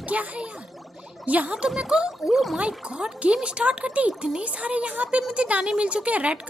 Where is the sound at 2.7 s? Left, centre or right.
Right.